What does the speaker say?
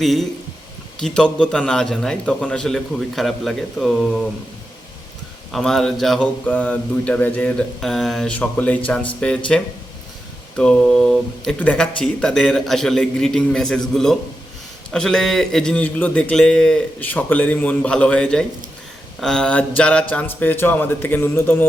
কৃতজ্ঞতা না জানাই তখন আসলে খুবই খারাপ লাগে। তো আমার যা হোক দুইটা ব্যাচের সকলেই চান্স পেয়েছে। তো একটু দেখাচ্ছি তাদের আসলে গ্রিটিং মেসেজগুলো। আসলে এই জিনিসগুলো দেখলে সকলেরই মন ভালো হয়ে যায়। যারা চান্স পেয়েছো আমাদের থেকে ন্যূনতম।